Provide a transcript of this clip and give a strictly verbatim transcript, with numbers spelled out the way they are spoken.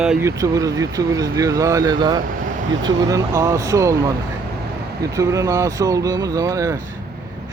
YouTuber'ız, YouTuber'ız diyoruz, hala daha YouTuber'ın A'sı olmadık. YouTuber'ın A'sı olduğumuz zaman evet.